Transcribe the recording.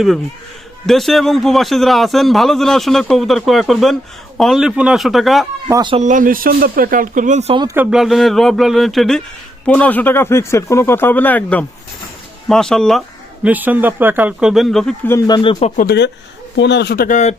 Baby. দেশে এবং প্রবাসী যারা আছেন, ভালো জেনারেশনের কবুতর ক্রয় করবেন, অনলি 1500 টাকা। মাশাল্লাহ, নিঃসন্দেহে আপনারা কালেক্ট করবেন। চমৎকার ব্লাডলাইনের র ব্লাডলাইনের টেডি 1500 টাকা ফিক্সড, কোনো কথা হবে না একদম। মাশাল্লাহ, নিঃসন্দেহে আপনারা কালেক্ট করবেন রফিক পিজন ব্র্যান্ডের পক্ষ থেকে 1500 টাকা।